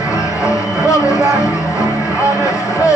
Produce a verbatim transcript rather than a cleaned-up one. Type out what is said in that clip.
Quarterback on the